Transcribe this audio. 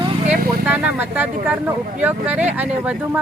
કે પોતાના મતાધિકારનો ઉપયોગ કરે અને વધુમાં.